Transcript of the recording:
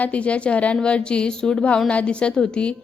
तिच्या चेहऱ्यावर जी सूडभावना दिसत होती.